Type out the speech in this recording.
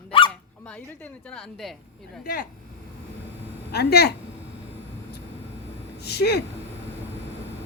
안 돼. 엄마 이럴 때는 있잖아, 안 돼. 이래. 안 돼. 안 돼. Shit.